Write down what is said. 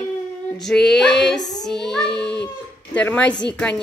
Джесси, тормози, конечно.